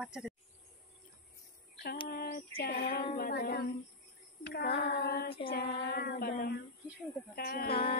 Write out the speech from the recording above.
কাঁচা বাদাম, কাঁচা বাদাম। কি শুনতে পাচ্ছি?